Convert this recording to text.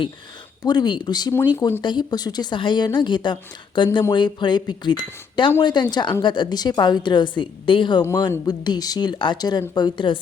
पूर्वी ऋषीमुनी कोणत्याही पशुचे सहाय्य न घेता कंदमुळे, फळे पिकवीत. त्यामुळे त्यांच्या अंगात अतिशय पावित्र्य असे. देह, मन, बुद्धी, शील, आचरण पवित्र असे.